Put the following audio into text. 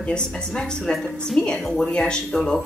Hogy ez megszületett, ez milyen óriási dolog.